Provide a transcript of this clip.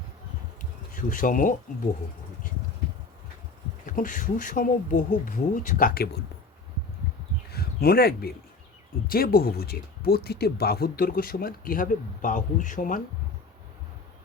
সুষম বহুভুজ। এখন সুষম বহুভুজ কাকে বলবো? মনে রাখবেন, যে বহুভুজের প্রতিটি বাহুর দৈর্ঘ্য সমান, কী হবে? বাহু সমান।